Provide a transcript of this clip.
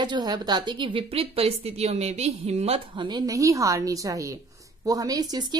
जो है बताती है कि विपरीत परिस्थितियों में भी हिम्मत हमें नहीं हारनी चाहिए। वो हमें इस चीज की।